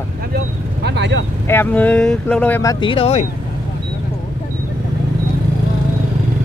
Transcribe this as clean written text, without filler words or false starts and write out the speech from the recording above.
Em vô bán vải chưa? Em lâu lâu em bán tí thôi.